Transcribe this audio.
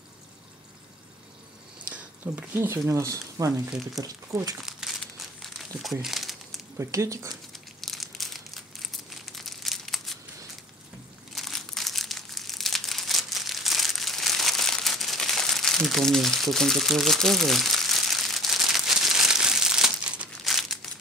Добрый день, сегодня у нас маленькая такая распаковочка. Такой пакетик. Не помню, что там такое заказывал.